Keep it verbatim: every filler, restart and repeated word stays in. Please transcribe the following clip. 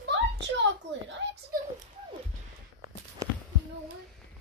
My chocolate! I accidentally threw it. You know what?